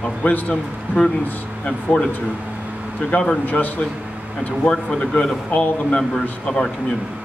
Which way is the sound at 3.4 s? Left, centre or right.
Left.